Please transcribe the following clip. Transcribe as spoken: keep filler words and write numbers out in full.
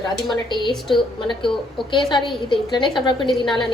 అది మన టేస్ట్, మనకు ఒకేసారి ఇది ఇట్లనే సర్వపిండి తినాలని.